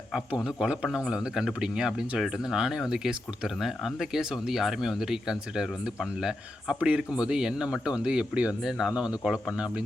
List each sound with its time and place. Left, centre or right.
0.4 s a man's voice: centre